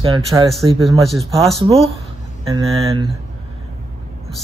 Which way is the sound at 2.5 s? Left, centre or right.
Centre.